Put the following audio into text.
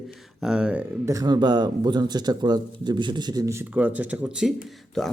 দেখানোর বা বোঝানোর চেষ্টা করার যে বিষয়টি সেটি নিশ্চিত করার চেষ্টা করছি। তো।